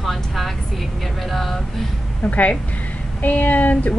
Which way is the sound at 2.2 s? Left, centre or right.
Left.